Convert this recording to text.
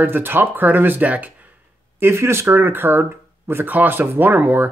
The top card of his deck. If you discarded a card with a cost of 1 or more,